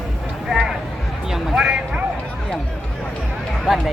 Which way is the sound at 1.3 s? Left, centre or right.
Centre.